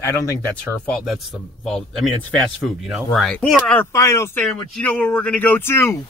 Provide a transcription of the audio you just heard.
I don't think that's her fault. That's the fault. I mean, it's fast food, you know? Right. For our final sandwich, you know where we're going to go to?